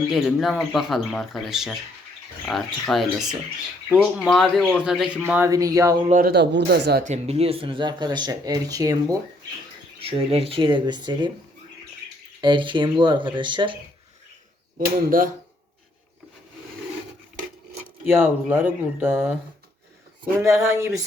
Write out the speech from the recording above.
Delimli ama bakalım arkadaşlar. Artık hayırlısı. Bu mavi, ortadaki mavinin yavruları da burada zaten biliyorsunuz arkadaşlar. Erkeğin bu. Şöyle erkeği de göstereyim. Erkeğin bu arkadaşlar. Bunun da yavruları burada. Bunun herhangi bir